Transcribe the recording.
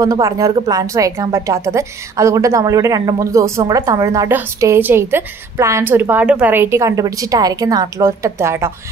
എന്ന് പറഞ്ഞവർക്ക് പ്ലാന്റ്സ് അയക്കാൻ പറ്റാത്തത്. അതുകൊണ്ട് നമ്മളിവിടെ 2-3 ദിവസവും കൂടെ തമിഴ്നാട് സ്റ്റേ ചെയ്ത് പ്ലാന്റ്സ് ഒരുപാട് വെറൈറ്റി കണ്ടുപിടിച്ചിട്ടായിരിക്കും നാട്ടിലോട്ടെത്തുക കേട്ടോ.